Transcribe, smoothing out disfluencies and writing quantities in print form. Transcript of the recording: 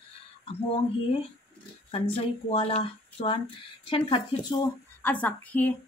A nghawng hi kan zai kual a, chuan thenkhat hi chu a zak hi.